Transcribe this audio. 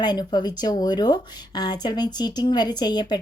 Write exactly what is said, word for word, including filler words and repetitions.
അനുഭവിച്ച ഓരോ, ചിലപ്പോൾ ചീറ്റിംഗ് വരെ ചെയ്യപ്പെട്ട.